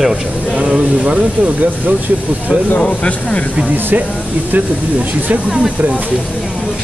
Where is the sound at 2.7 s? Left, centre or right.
Left.